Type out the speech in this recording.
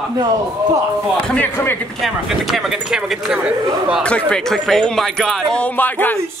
No, fuck. Fuck. Come here, come here, get the camera. Get the camera, get the camera, get the camera. Fuck. Clickbait, clickbait. Oh my god. Oh my god. Holy